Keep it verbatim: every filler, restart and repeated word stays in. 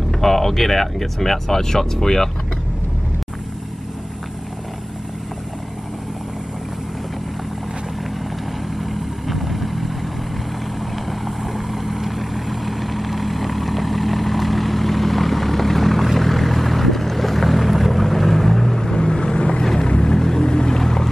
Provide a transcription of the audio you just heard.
I'll get out and get some outside shots for you.